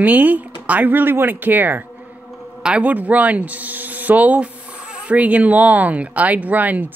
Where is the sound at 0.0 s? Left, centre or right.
Right.